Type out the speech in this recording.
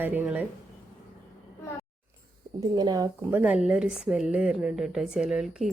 കാര്യങ്ങൾ. ഇതിങ്ങനെ ആക്കുമ്പോൾ നല്ലൊരു സ്മെല്ല് വരുന്നുണ്ട് കേട്ടോ. ചിലവർക്ക്.